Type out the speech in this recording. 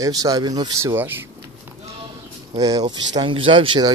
Ev sahibinin ofisi var. Ve ofisten güzel bir şeyler.